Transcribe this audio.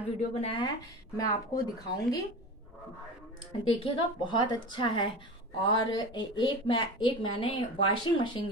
Video बनाया है, मैं आपको दिखाऊंगी, देखिएगा बहुत अच्छा है। और एक मैंने वॉशिंग मशीन।